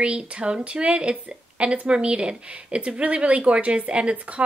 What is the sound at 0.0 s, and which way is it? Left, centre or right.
Speech, right.